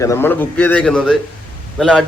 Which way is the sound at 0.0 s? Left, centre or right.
Centre.